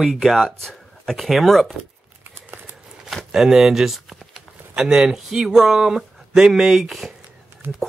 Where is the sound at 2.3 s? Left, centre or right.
Right.